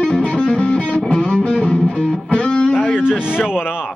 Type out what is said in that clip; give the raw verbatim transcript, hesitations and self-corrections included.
Now you're just showing off.